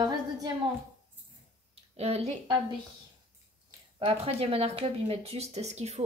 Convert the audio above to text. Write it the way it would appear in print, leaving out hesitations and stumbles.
Reste de diamants, les AB. Après, Diamond Art Club, ils mettent juste ce qu'il faut.